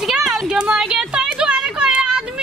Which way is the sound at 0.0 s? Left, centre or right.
Centre.